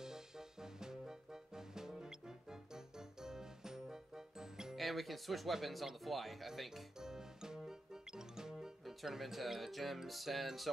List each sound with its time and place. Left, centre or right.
0.0 s music: centre
4.7 s speech: centre
7.0 s music: centre
8.8 s speech: centre